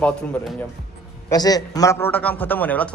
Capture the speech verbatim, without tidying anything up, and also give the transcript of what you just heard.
Bathroom भरेंगे हम। वैसे हमारा प्लॉट का काम खत्म होने वाला।